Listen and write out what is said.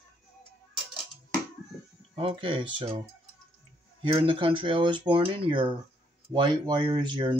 Okay, so here in the country I was born in, your white wire is your